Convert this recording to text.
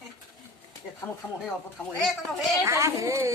এ থামো, থামো, হে, অল্প থামো, হে। এ, থামো, হে।